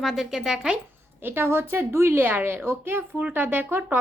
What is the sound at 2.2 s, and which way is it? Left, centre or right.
Speech, right.